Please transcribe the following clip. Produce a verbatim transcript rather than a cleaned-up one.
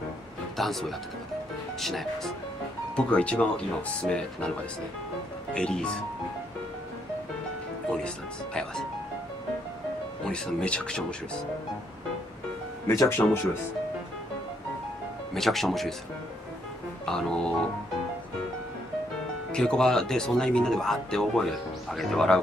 ダンスをやってた方、しないです。僕が一番今おすすめなのがですね、エリーズ大西さんです。早川さん。大西さんめちゃくちゃ面白いです。めちゃくちゃ面白いです。めちゃくちゃ面白いです。あのー、稽古場でそんなにみんなでわーって大声上げて笑う。